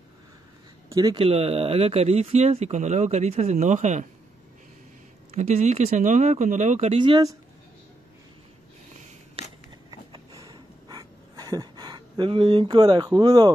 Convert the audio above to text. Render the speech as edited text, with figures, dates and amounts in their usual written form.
Quiere que le haga caricias y cuando le hago caricias se enoja. ¿Es que sí, que se enoja cuando le hago caricias? Es bien corajudo.